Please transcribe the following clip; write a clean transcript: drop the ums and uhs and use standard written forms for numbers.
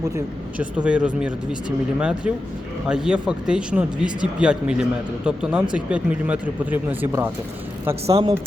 Бути чистовий розмір 200 мм, а є фактично 205 мм. Тобто нам цих 5 мм потрібно зібрати. Так само.